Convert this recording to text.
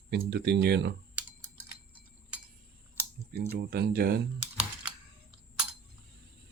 Pindutin nyo yun, oh. Pindutan dyan.